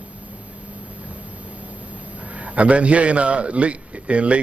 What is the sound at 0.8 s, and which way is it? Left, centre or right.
Speech, right.